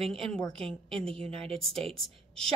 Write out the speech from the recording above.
And working in the United States.